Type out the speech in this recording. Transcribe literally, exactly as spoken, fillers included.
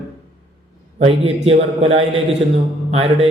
വൈകിയെത്തിയവർ കൊലായിലേക്ക് ചെന്നു. ആരുടെ?